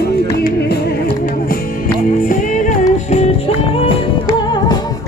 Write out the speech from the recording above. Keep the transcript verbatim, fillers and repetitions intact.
虽然是春光。